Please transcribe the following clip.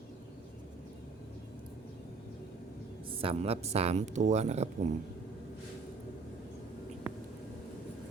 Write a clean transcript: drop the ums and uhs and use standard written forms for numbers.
สำหรับ 3 ตัวนะครับผม